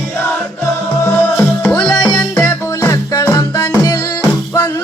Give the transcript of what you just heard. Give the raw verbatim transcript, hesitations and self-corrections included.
പുലയന്റെ പുലക്കളം തന്നിൽ.